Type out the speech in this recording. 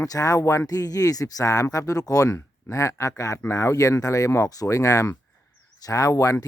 เช้าวันที่ 23 ครับทุกๆคนนะฮะอากาศหนาวเย็นทะเลหมอกสวยงาม เช้าวัน